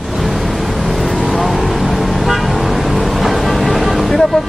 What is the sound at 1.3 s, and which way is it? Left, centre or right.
Vehicle, centre.